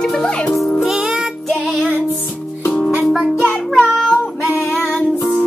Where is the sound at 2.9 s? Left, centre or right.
Right.